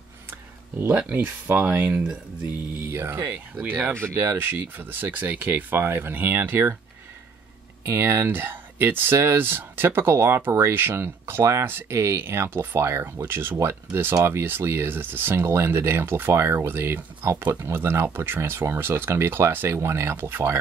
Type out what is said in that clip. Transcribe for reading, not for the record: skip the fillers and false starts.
Let me find the okay, we have the data sheet for the 6AK5 in hand here, and it says typical operation Class A amplifier, which is what this obviously is. It's a single-ended amplifier with an output transformer, so it's going to be a Class A1 amplifier.